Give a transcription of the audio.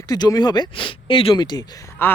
একটি জমি হবে এই জমিটি।